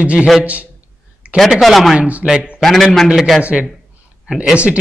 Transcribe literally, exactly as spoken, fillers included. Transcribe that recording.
G H, catecholamines like vanillin mandelic acid and A C T.